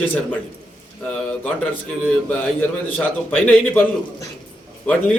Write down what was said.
చేశారు. మళ్ళీ కాంట్రాక్ట్స్కి 25% పైన అయిన పనులు వాటిని.